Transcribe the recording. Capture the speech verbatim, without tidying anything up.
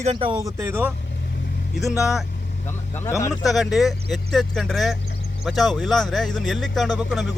ಗಂಟೆ ಹೋಗುತ್ತೆ ಇದು. ಇದನ್ನ ಗಮನಕ್ಕೆ ತಗೊಂಡು ಎತ್ತೆತ್ಕೊಂಡ್ರೆ ಬಚಾವ್, ಇಲ್ಲ ಅಂದ್ರೆ ಇದನ್ನ ಎಲ್ಲಿಗೆ ತಗೊಂಡೋಗ್ಬೇಕು ನಮಗೆ.